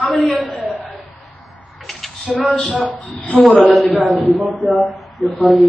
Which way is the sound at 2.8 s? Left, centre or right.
Left.